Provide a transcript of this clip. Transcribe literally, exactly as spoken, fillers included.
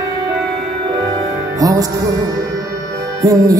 I was caught in.